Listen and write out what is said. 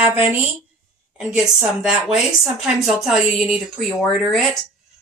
Have any and get some that way. Sometimes they'll tell you you need to pre-order it.